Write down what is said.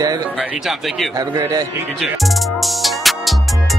David. All right, anytime. Thank you. Have a great day. You too.